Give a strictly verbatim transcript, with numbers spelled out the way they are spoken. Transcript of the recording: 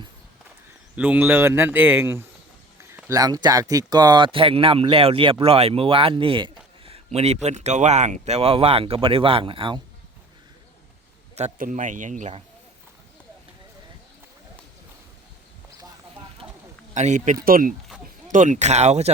ลุงเลินนั่นเอง หลังจากที่ก่อแท่งน้ำแล้วเรียบร้อยเมื่อวานนี่ มื้อนี้เพิ่นก็ว่าง แต่ว่าว่างก็บ่ได้ว่างนะ เอ้า ตัดต้นไม้ยังหลัง อันนี้เป็นต้น ต้นขาวเขาจะ